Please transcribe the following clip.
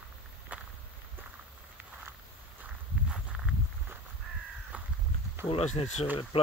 Ulaznica je